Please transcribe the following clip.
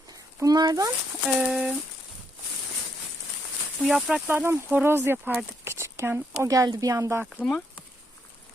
Bunlardan bu yapraklardan horoz yapardık küçükken. O geldi bir anda aklıma.